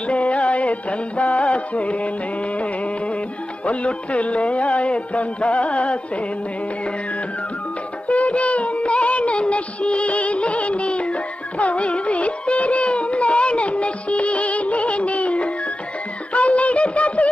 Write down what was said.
ले आए दंदा से ने, ओ लुट ले आए दंदा से ने। तेरे नैन नशीले ने, हाय वे तेरे नैन नशीले ने, अलड़।